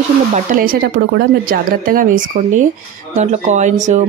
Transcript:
మిషన్లో బట్టలు వేసేటప్పుడు కూడా మీరు జాగ్రత్తగా వేసుకోండి. దాంట్లో కాయిన్స్,